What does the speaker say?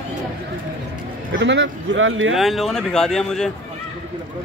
ये तो मैंने गुलाल लिया, इन लोगों ने भिगा दिया मुझे।